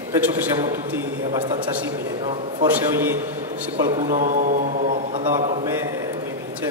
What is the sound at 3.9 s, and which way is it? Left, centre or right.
A man's voice, right.